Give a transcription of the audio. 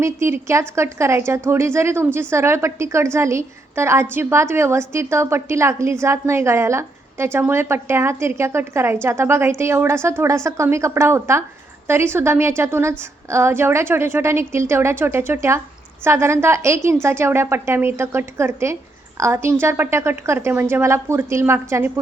मी तिरक्याच cut करायच्या. थोडी जरी तुमची सरळ पट्टी कट झाली तर अजिबात व्यवस्थित पट्टी लागली जात नाही गळ्याला, त्याच्यामुळे पट्ट्या ह्या तिरक्या कट करायच्या. आता बघा इथे एवढासा थोडासा कमी कपडा होता तरीसुद्धा मी याच्यातूनच जेवढ्या छोट्या छोट्या निघतील तेवढ्या छोट्या छोट्या साधारणतः 1 इंचाच्या एवढ्या पट्ट्या मी इथं कट करते. 3-4 पट्ट्या कट करते म्हणजे मला पुरतील मागच्या आणि.